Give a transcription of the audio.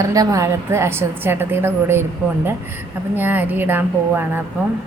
ഭാഗത്ത് അശ്വതി ചേട്ടത്തിയുടെ കൂടെ ഇരിപ്പുണ്ട്. അപ്പം ഞാൻ അരി ഇടാൻ പോവുകയാണ്. അപ്പം.